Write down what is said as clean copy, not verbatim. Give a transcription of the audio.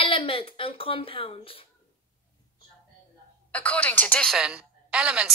Elements and compounds. According to Diffin, elements